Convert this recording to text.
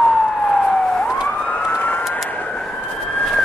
(no speech)